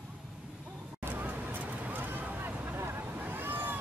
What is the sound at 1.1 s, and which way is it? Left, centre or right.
Vehicle, right.